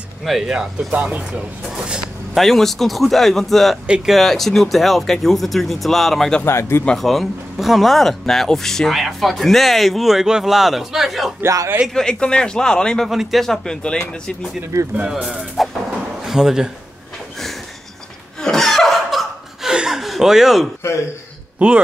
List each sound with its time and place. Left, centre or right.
0.2 s speech: centre
2.3 s speech: centre
3.8 s speech: centre
4.1 s speech: centre
6.4 s speech: left
7.0 s speech: centre
11.4 s a man's voice: right
11.9 s speech: centre
13.1 s speech: centre
15.0 s speech: centre
15.2 s speech: centre
18.4 s laughter: centre
19.7 s chuckle: centre
21.5 s speech: centre